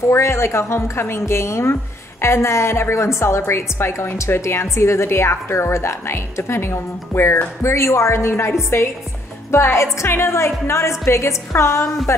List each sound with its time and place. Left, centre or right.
0.1 s a woman's voice: left